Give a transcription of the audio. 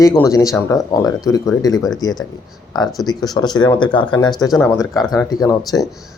যে কোনো জিনিস আমরা অনলাইনে তৈরি করে ডেলিভারি দিয়ে থাকি। আর যদি কেউ সরাসরি আমাদের কারখানায় আসতে চান, আমাদের কারখানার ঠিকানা হচ্ছে